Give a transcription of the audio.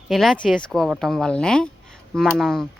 ఇలా చేసుకోవటం వల్లనే మనం.